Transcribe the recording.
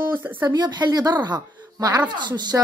سامية بحال اللي ضرها، ما عرفتش واش.